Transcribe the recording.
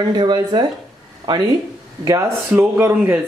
ठेवायचं आहे आणि गॅस स्लो करून घ्यायचा.